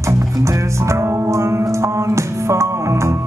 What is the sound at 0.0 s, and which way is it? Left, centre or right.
Music, right.